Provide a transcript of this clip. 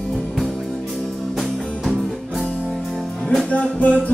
If that